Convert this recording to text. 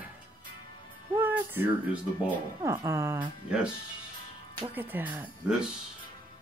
What? Here is the ball. Uh-uh. Yes. Look at that. This.